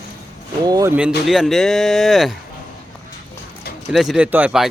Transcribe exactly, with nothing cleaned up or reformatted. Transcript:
โอ้ยเหม็นทุเรียนเด้ จะได้สิได้ต่อยปาก